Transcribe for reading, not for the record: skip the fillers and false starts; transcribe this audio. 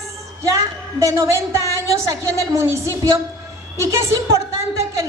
Ya de 90 años aquí en el municipio y que es importante que